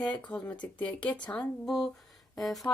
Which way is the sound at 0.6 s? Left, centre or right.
Centre.